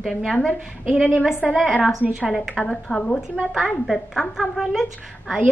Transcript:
እንደሚያምር ይህንን የመሰለ ራሱን የቻለ ቀበቶ አብሮት ይመጣል። በጣም ታምራለች።